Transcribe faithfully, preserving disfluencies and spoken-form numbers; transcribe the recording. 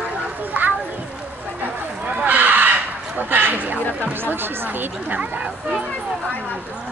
Look, she's feeding him though.